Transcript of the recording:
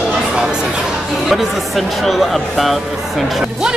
About essential? What is essential about essential? What